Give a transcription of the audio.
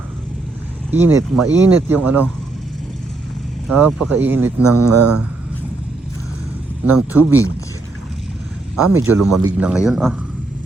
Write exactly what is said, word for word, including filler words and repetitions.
Init, mainit yung ano. Napakainit ng ah, ng tubig. Ah, medyo lumamig na ngayon ah.